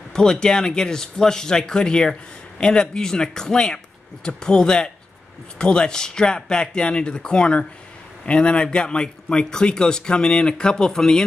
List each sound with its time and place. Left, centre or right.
0.1 s speech: centre